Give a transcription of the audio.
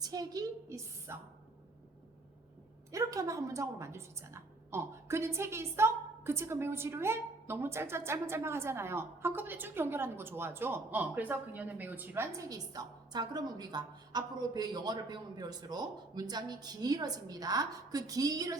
책이 있어. 이렇게 하면 한 문장으로 만들 수 있잖아. 그는 책이 있어? 그 책은 매우 지루해? 너무 짤막짤막하잖아요. 한꺼번에 쭉 연결하는 거 좋아하죠? 그래서 그녀는 매우 지루한 책이 있어. 자, 그러면 우리가 앞으로 영어를 배우면 배울수록 문장이 길어집니다. 그 길어진